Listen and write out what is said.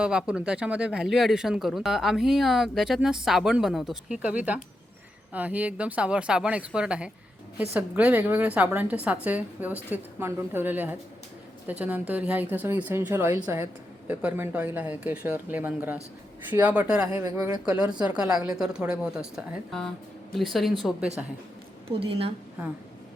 वापरून त्याच्यामध्ये value addition करून आम्ही त्याच्यातनं साबण बनवतो. ही कविता ही एकदम साबण एक्सपर्ट आहे. हे सगळे वेगवेगळे साबणांचे साचे व्यवस्थित मांडून ठेवलेले आहेत. त्याच्यानंतर ह्या इथे सगळे इसेन्शियल ऑइल्स आहेत. पेपरमेंट ऑइल आहे, केशर, लेमन ग्रास, शिया बटर आहे. वेगवेगळे कलर्स जर का लागले तर थोडे बहुत असतं आहेत. Glycerine soap base आहे. पुदिना. हां.